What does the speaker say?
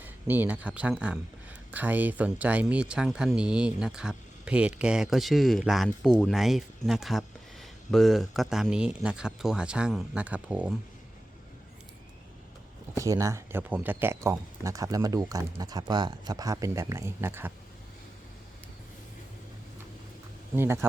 นี่นะครับช่างอ่ำใครสนใจมีดช่างท่านนี้นะครับ เพจแกก็ชื่อหลานปู่ไนฟ์นะครับ เบอร์ก็ตามนี้นะครับ โทรหาช่างนะครับผม โอเคนะ เดี๋ยวผมจะแกะกล่องนะครับ แล้วมาดูกันนะครับว่าสภาพเป็นแบบไหนนะครับ นี่นะครับ